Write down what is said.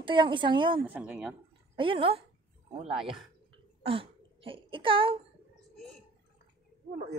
Ito yung isang yon. Nasaan ganyan? Ayun oh. Oh, laya. Ah, hey, ikaw. Wala.